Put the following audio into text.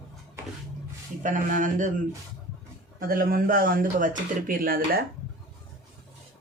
இப்போ நம்ம வந்து முதல்ல முன்பாகம் வந்து இப்போ வச்சு திருப்பிடலாம். அதில்.